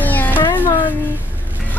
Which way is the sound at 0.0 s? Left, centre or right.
Left.